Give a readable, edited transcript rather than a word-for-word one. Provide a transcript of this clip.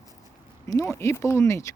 Ну і полуничка.